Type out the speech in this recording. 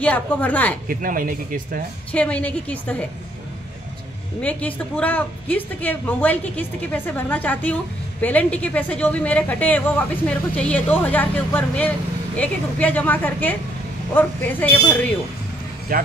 ये आपको भरना है। कितने महीने की किस्त है? 6 महीने की किस्त है। मैं किस्त पूरा किस्त के मोबाइल की किस्त के पैसे भरना चाहती हूँ। पेनल्टी के पैसे जो भी मेरे कटे हैं वो वापस मेरे को चाहिए। 2000 के ऊपर मैं एक एक रुपया जमा करके और पैसे ये भर रही हूँ। क्या?